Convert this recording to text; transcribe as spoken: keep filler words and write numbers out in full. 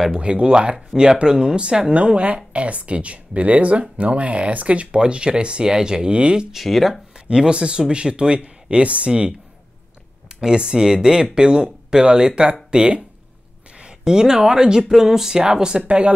Verbo regular, e a pronúncia não é asked, beleza? Não é asked, pode tirar esse ed aí, tira, e você substitui esse, esse ed pelo, pela letra T, e na hora de pronunciar você pega a